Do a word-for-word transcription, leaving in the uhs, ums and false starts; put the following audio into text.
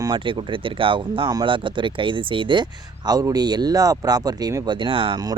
ஏமாற்றிய குற்றத்திற்காகவும் தான் அமலாக்கத்துறை கைது செய்து அவருடைய எல்லா ப்ராப்பர்ட்டியுமே பார்த்தீங்கன்னா.